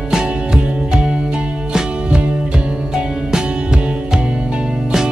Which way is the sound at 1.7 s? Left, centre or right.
Centre.